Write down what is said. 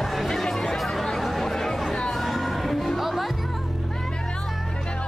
Oh, bye.